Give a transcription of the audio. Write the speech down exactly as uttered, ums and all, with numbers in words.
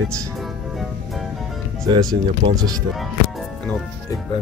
Zij is een Japanse stijl. En dan ik ben.